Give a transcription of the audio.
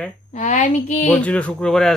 হ্যাঁ মিকি। বলছিল শুক্রবারে।